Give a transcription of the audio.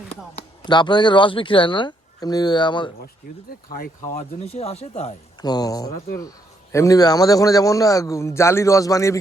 আপনাদের রস বিক্রি হয় না এমনি? আমার রস কেউ যদি খায়, খাওয়ার জন্য সে আসে তাই। ও। ওরা তো এমনি আমাদের ওখানে যেমন জালি রস বানিয়ে।